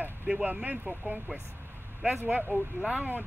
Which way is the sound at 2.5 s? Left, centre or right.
Right.